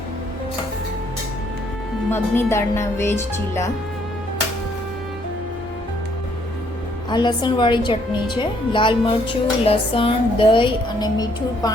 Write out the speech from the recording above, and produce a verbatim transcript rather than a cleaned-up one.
મગની દાળના વેજ ચીલા. આ લસણવાળી ચટણી છે. લાલ મરચું, લસણ, દહીં અને મીઠું.